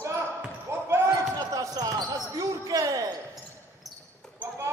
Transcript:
Idź, Natasza, na zbiórkę!